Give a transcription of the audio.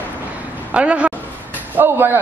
I don't know how. Oh my god.